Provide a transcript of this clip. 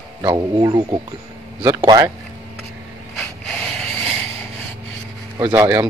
Đầu u lu cục rất quái. Bây giờ em.